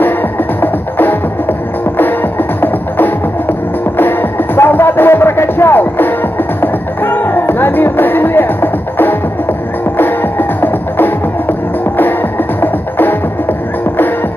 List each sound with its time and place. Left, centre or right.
0.6 s music: left
4.0 s music: left
12.9 s music: left